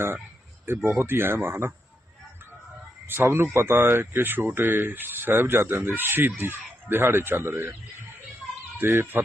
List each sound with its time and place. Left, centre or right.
0.9 s speech: right
3.1 s speech: right